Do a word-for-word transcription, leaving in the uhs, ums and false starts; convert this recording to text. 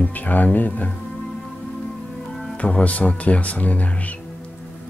Une pyramide pour ressentir son énergie.